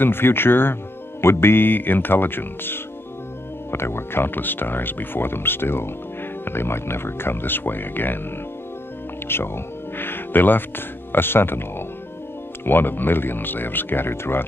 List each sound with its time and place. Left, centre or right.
0.0 s speech: left
9.3 s speech: left
12.6 s speech: left